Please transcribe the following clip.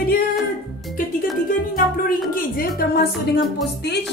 Dia ketiga-tiga ni RM60 je, termasuk dengan postage.